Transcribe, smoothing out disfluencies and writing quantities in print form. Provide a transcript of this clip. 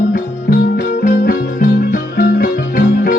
(no speech)